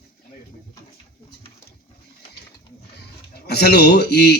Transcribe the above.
అసలు ఈ